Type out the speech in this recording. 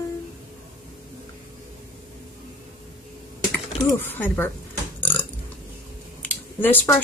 Oof, I had to burp. This brush.